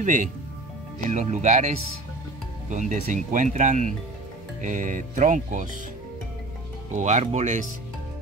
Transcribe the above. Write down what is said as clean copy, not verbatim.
Vive en los lugares donde se encuentran troncos o árboles.